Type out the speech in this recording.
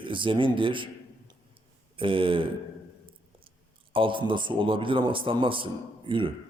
Zemindir. Altında su olabilir ama ıslanmazsın. Yürü.